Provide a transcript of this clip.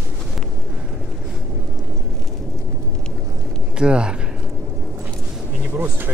Так. И не бросишь.